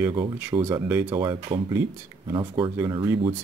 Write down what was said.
There you go, it shows that data wipe complete, and of course you're going to reboot.